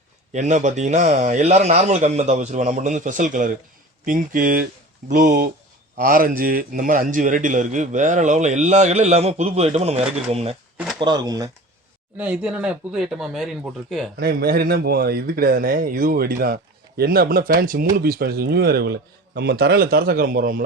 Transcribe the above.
என்ன பார்த்தீங்கன்னா எல்லாரும் நார்மல் கம்மி மத்தா வச்சிருப்பாங்க. நம்மகிட்ட வந்து special colour pink, blue, orange இந்த மாதிரி 5 வெரைட்டியில் இருக்குது. வேறு லெவலில் எல்லா கடையிலும் இல்லாமல் புது புது ஐட்டமும் நம்ம இறக்கிருக்கோம்ண்ணே. சூப்பராக இருக்கும்ண்ணே. என்ன இது என்னண்ணே புது ஐட்டமா மேரின்னு போட்டிருக்கு? அண்ணே மேரின்னா இது கிடையாதுண்ணே, இதுவும் வெடி தான். என்ன அப்படின்னா fancy 3 piece fancy new arrival. நம்ம தரையில் தர சக்கரம் போடுறோம்ல.